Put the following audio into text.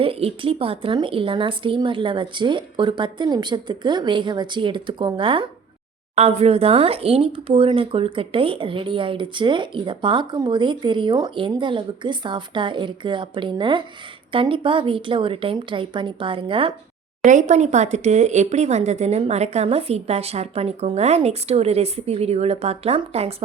இட்லி பாத்திரம் இல்லைனா ஸ்டீமரில் வச்சு ஒரு 10 நிமிஷத்துக்கு வேக வச்சு எடுத்துக்கோங்க. அவ்வளோதான், இனிப்பு பூரண கொழுக்கட்டை ரெடி ஆயிடுச்சு. இதை பார்க்கும்போதே தெரியும் எந்த அளவுக்கு சாஃப்டாக இருக்குது அப்படின்னு. கண்டிப்பாக வீட்டில் ஒரு டைம் ட்ரை பண்ணி பாருங்கள். ட்ரை பண்ணி பார்த்துட்டு எப்படி வந்ததுன்னு மறக்காமல் ஃபீட்பேக் ஷேர் பண்ணிக்கோங்க. நெக்ஸ்ட்டு ஒரு ரெசிபி வீடியோவில் பார்க்கலாம். Thanks.